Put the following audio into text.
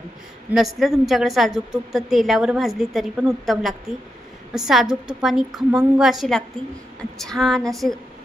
नसलं तुमच्याकडे साजूक तूप तर तेलावर भाजली तरी पण उत्तम लागती. साजूक तुपाने खमंग अशी लागती आणि छान असे.